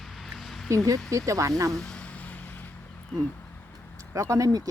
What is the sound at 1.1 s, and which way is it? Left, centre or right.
Speech, right.